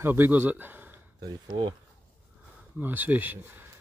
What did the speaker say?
How big was it? 34. Nice fish.